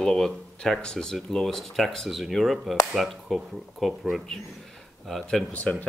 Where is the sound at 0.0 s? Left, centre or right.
Centre.